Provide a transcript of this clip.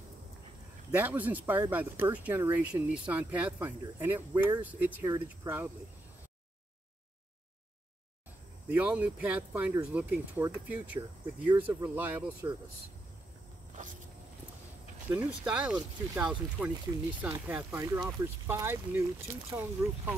That was inspired by the first generation Nissan Pathfinder, and it wears its heritage proudly. The all-new Pathfinder is looking toward the future with years of reliable service. The new style of the 2022 Nissan Pathfinder offers 5 new two-tone roof